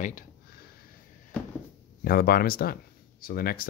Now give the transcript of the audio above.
Now the bottom is done. So the next